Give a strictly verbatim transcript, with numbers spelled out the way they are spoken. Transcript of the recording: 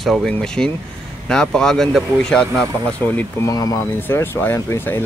Sewing machine. Napakaganda po siya at napaka-solid po mga ma'am and sir. So ayan po yung sa